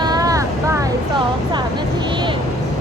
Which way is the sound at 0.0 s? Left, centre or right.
Centre.